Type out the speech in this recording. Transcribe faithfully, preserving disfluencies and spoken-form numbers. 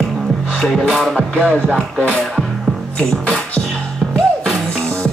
Say a lot of my girls out there. They gotcha.